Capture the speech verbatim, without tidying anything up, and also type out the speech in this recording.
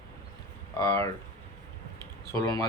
আর ষোলোর।